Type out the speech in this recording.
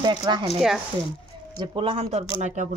Bag রাখে নাই বুঝছেন, যে পোলাহান তর্প না কেবল।